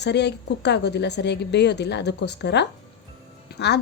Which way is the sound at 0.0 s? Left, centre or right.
Left.